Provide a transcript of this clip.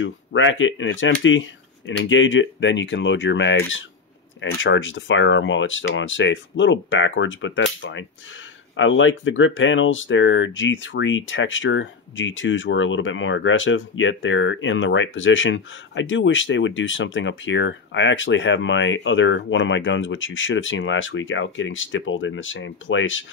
You rack it and it's empty and engage it, then you can load your mags and charge the firearm while it's still on safe. A little backwards, but that's fine. I like the grip panels. They're G3 texture. G2s were a little bit more aggressive, yet they're in the right position. I do wish they would do something up here. I actually have my other one of my guns, which you should have seen last week, out getting stippled in the same place.